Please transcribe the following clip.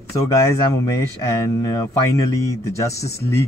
So guys, I'm Umesh, and finally the Justice League.